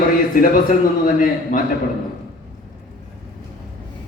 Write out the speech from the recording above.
ഈ സിലബസിൽ നിന്ന് തന്നെ മാറ്റപ്പെടുന്നു.